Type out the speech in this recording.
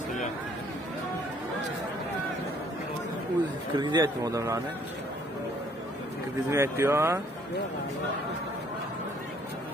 Kirgizyaptimi odamlarni? Kirgizmayapti-yu, ha?